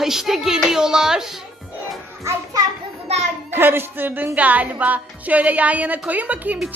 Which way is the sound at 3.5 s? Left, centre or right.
Right.